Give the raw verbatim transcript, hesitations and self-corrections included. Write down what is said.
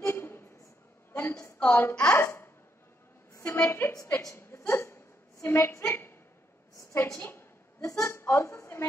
Decreases. Then it is called as symmetric stretching. This is symmetric stretching. This is also symmetric.